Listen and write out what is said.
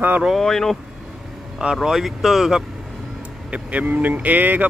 500เนาะ500วิกเตอร์ครับ FM 1A ครับ